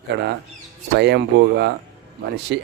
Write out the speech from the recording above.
ఇక్కడ స్వయంభూగా మనిషి.